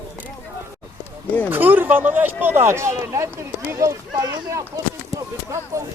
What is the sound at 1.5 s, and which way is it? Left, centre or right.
Speech, right.